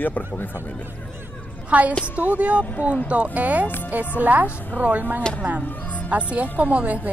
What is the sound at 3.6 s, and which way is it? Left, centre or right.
Speech, left.